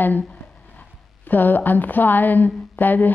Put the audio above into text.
So I'm trying very